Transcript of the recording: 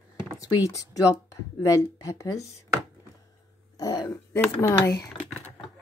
Sweet drop red peppers. There's my